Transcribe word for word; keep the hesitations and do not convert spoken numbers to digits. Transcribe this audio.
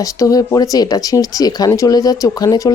ব্যস্ত হয়ে পড়েছে, এটা ছিঁড়ছি, এখানে চলে যাচ্ছে, ওখানে চলে।